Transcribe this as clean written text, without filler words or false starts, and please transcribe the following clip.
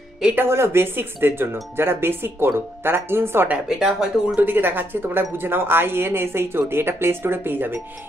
এটা হলো বেসিক্সদের জন্য, যারা বেসিক করো তারা ইনশট অ্যাপ, এটা হয়তো উল্টো দিকে দেখাচ্ছে, তোমরা বুঝে নাও, InShot, এটা প্লে স্টোরে পেয়ে যাবে।